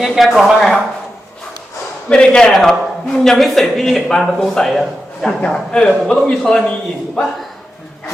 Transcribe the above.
แก้ตัวว่าไงครับ ไม่ได้แก้ครับ มันยังไม่เสร็จพี่เห็นบานประตูใส่อะ ยังครับ เออผมก็ต้องมีธรณีอีกถูกปะ